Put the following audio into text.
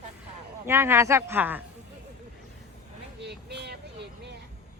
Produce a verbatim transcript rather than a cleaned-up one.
ย่างหาซักผ้า นางเอกแม่พระเอกแม่